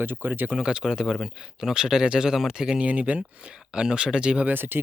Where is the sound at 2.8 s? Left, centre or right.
Right.